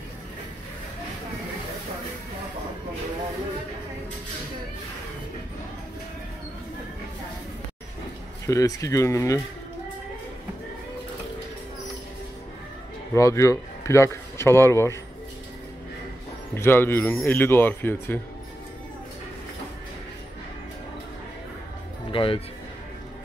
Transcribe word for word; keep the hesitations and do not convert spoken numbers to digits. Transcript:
Şöyle eski görünümlü radyo plak çalar var. Güzel bir ürün. elli dolar fiyatı. Gayet.